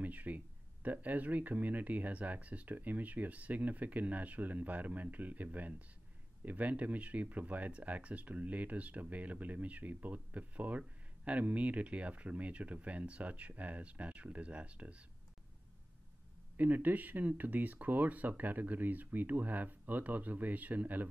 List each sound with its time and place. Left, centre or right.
0.0 s a sound: right
0.8 s speech: right
16.5 s speech: right